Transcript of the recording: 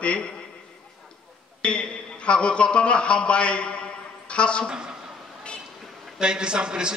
Thagu kotono hambai khasu. Tai kwcham president.